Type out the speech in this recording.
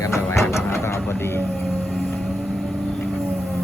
ก็ไม่ไหวครับต้องเอาพอดี